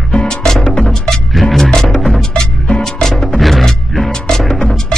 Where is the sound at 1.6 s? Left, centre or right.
Centre.